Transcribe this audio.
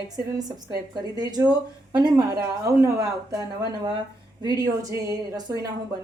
Share અને subscribe કરી દેજો અને મારા અવનવા આવતા નવા નવા વિડીયો જે રસોઈના હું.